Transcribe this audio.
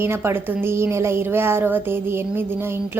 పడుతుంది. ఈ నెల 26వ తేదీ 8న ఇంట్లో.